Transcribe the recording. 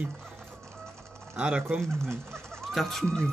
Ah, da kommen sie. Ich dachte schon, die